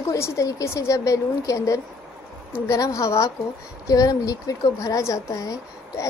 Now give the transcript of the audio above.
बिल्कुल इसी तरीके से जब बैलून के अंदर गर्म हवा को या गर्म लिक्विड को भरा जाता है तो।